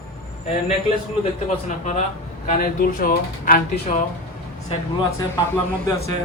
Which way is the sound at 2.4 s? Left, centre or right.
Left.